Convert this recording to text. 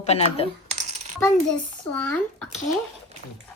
Open ಅದು. Open this one, okay.